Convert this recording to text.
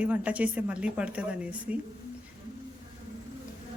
వంట చేస్తే మళ్ళీ పడుతుంది అనేసి.